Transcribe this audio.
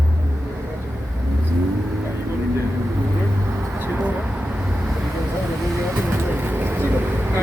자, 이거를 이제 이거를 치고.